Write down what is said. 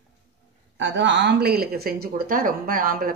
அதுவும் ஆம்பளைகளுக்கு செஞ்சு கொடுத்தா ரொம்ப ஆம்பளை.